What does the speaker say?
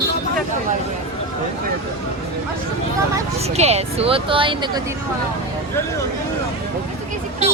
Esquece, o outro ainda continua.